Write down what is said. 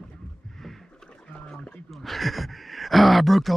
Keep going. I broke the